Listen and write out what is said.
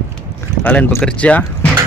Kalian bekerja.